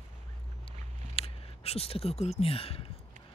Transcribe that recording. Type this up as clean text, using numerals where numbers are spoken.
6 grudnia.